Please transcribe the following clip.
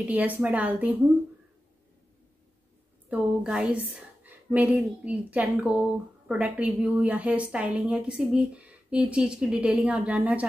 BTS में डालती हूँ। तो गाइज़, मेरी चैनल को प्रोडक्ट रिव्यू या हेयर स्टाइलिंग या किसी भी चीज़ की डिटेलिंग आप जानना चाहते।